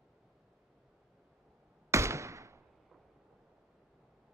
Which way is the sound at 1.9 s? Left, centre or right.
Right.